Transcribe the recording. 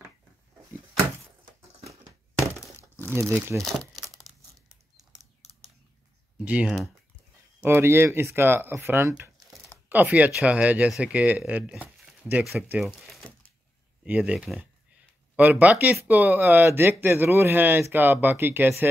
ये देख ले जी हाँ। और ये इसका फ्रंट काफ़ी अच्छा है, जैसे कि देख सकते हो, ये देख लें। और बाकी इसको देखते ज़रूर हैं इसका बाकी कैसे।